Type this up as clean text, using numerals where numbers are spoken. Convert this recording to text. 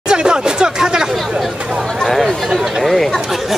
这个，看这个。哎。